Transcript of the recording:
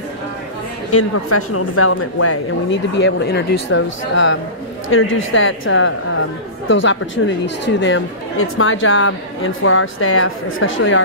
In a professional development way, and we need to be able to introduce those opportunities to them. It's my job and for our staff, especially our